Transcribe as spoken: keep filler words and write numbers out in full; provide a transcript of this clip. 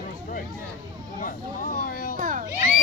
Strikes.